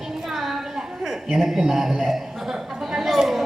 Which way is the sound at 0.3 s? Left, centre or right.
Centre.